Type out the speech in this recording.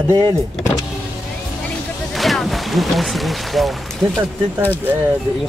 Cadê ele? Ele entrou pra beber água. Viu, faz o seguinte, então. Tenta.